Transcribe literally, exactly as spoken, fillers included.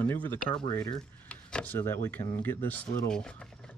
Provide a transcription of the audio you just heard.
Maneuver the carburetor so that we can get this little